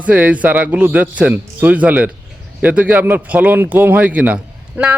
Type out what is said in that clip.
এই চারাগুলো দিচ্ছেন চুইঝালের, এতে কি আপনার ফলন কম হয় কিনা? না।